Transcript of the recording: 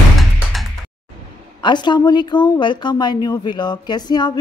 अस्सलाम वालेकुम, welcome my new vlog. कैसे हैं आप?